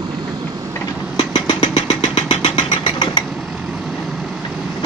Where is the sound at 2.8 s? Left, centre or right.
Left.